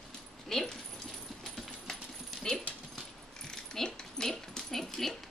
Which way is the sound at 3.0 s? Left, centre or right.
Centre.